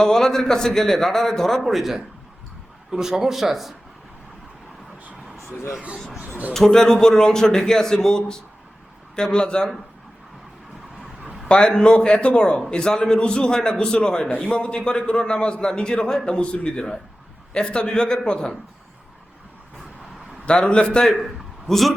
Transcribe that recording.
আল্লাহওয়ালাদের কাছে গেলে রাডারে ধরা পড়ে যায়, কোনো সমস্যা আছে। ঠোঁটের উপরের অংশ ঢেকে আছে মুখ, টেবলা যান, পায়ের নখ এত বড়, এই জালেমের উজু হয় না, গোসলও হয় না, ইমামতি করে কোনো নামাজ না নিজের হয় না মুসল্লিদের হয়। এফতা বিভাগের প্রধান, দারুল এফতায় হুজুর।